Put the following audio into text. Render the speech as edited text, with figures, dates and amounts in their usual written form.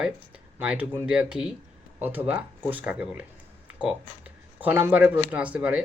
Mitochondria কি অথবা কোষ কাকে বলে। খ নাম্বারে প্রশ্ন আসতে পারে।